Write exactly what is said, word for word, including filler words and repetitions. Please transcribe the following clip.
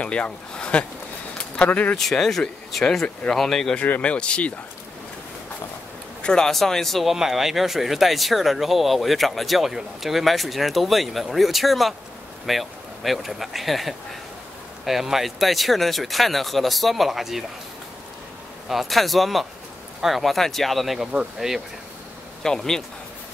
挺亮的。他说这是泉水，泉水，然后那个是没有气的。啊，是的，上一次我买完一瓶水是带气儿的之后啊，我就长了教训了。这回买水前都问一问，我说有气儿吗？没有，没有再买。哎呀，买带气儿的那水太难喝了，酸不拉几的。啊，碳酸嘛，二氧化碳加的那个味儿，哎呦我天，要了命了。